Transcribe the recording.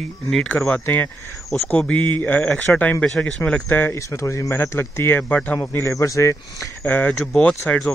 NEET करवाते हैं। उसको भी एक्स्ट्रा टाइम बेशक इसमें लगता है, इसमें थोड़ी सी मेहनत लगती है, बट हम अपनी लेबर से जो बहुत साइड्स।